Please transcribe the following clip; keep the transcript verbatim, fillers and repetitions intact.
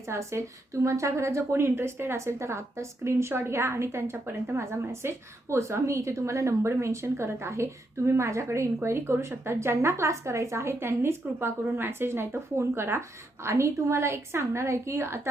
असेल, तुमच्या घरात जर कोणी इंटरेस्टेड असेल तर आत्ता स्क्रीनशॉट घ्या आणि त्यांच्यापर्यंत माझा मेसेज पोहोचवा. मी इथे तुम्हाला नंबर मेन्शन करत आहे, तुम्ही माझ्याकडे इन्क्वायरी करू शकता. ज्यांना क्लास करायचा आहे त्यांनीच कृपा करून मेसेज नाही तर फोन करा. आणि तुम्हाला एक सांगणार आहे की आता.